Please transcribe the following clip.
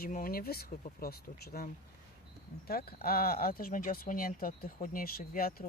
Zimą nie wyschły po prostu, czy tam, tak? A też będzie osłonięte od tych chłodniejszych wiatrów.